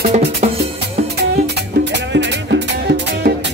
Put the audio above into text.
Es la bailarina.